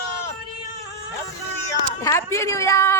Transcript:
Happy New Year.